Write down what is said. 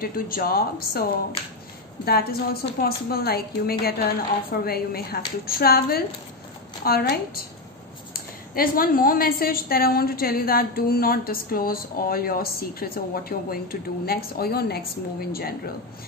To job, so that is also possible. Like you may get an offer where you may have to travel. All right. There's one more message that I want to tell you, that do not disclose all your secrets or what you're going to do next or your next move in general.